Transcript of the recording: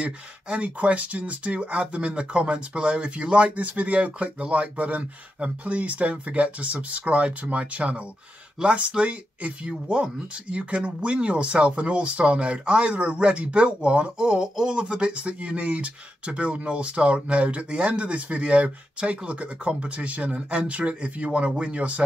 Any questions, do add them in the comments below. If you like this video, click the like button, and please don't forget to subscribe to my channel. Lastly, if you want, you can win yourself an All-Star node, either a ready-built one or all of the bits that you need to build an All-Star node. At the end of this video, take a look at the competition and enter it if you want to win yourself.